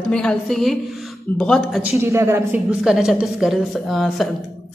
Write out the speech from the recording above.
तो मेरे ख्याल से ये बहुत अच्छी डील है, अगर आप इसे यूज़ करना चाहते हो।